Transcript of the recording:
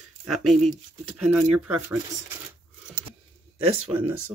That may be depend on your preference. This one, this will